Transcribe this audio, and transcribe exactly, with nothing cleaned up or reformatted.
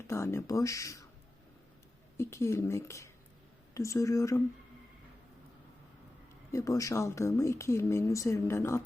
Tane boş, iki ilmek düz örüyorum ve boş aldığımı iki ilmeğin üzerinden.